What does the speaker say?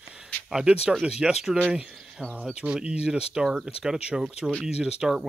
I did start this yesterday. It's really easy to start. It's got a choke. It's really easy to start.